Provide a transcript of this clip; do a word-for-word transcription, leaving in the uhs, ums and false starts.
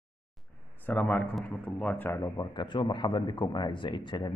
السلام عليكم ورحمة الله تعالى وبركاته. مرحبا بكم أعزائي التلاميذ.